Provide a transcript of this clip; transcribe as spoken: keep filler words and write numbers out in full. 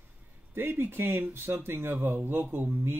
They became something of a local media.